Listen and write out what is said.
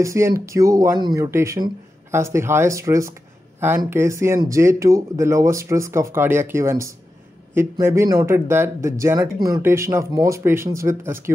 KCNQ1 mutation has the highest risk and KCNJ2 the lowest risk of cardiac events. It may be noted that the genetic mutation of most patients with SQ